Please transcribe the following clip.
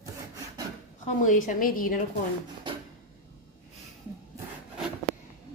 ข้อมือดิฉันไม่ดีนะทุกคน